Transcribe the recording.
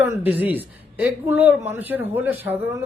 Disease, এগুলোর মানুষের হলে সাধারণত।